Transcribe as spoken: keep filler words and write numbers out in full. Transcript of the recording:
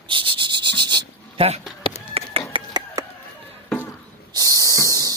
Ha.